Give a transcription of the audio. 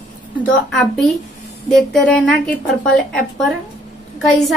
तो आप भी देखते रहना कि पर्पल ऐप पर कई।